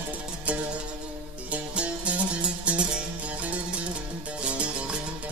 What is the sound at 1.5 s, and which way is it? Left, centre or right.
Music, right.